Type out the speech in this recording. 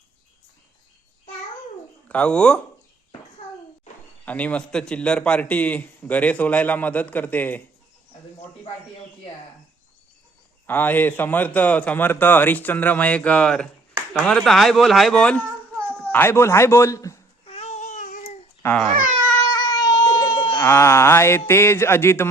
खाऊ. आणि मस्त चिल्लर पार्टी घरे सोलायला मदत करते. अजून मोठी पार्टी येऊची आहे. हा हे समर्थ, समर्थ हरिश्चंद्र मयेकर. समर्थ, हाय बोल, हाय बोल, हाय बोल, हाय बोल. हा हा, हे तेज अजित.